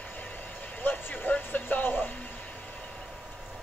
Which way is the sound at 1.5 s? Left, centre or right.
Left.